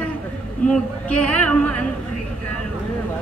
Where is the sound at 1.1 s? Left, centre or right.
Centre.